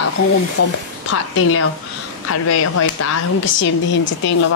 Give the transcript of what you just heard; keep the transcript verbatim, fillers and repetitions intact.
Hong um khom phat ting leo khat ve hoi ta hong ki sim di hin chi ting lo.